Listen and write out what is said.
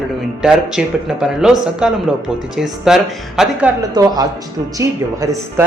వింటారు. చేపట్టిన పనుల్లో సకాలంలో పూర్తి చేస్తారు. అధికారులతో ఆచితూచి వ్యవహరిస్తారు.